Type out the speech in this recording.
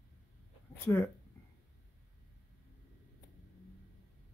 That's it.